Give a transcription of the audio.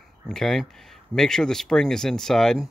Okay, make sure the spring is inside.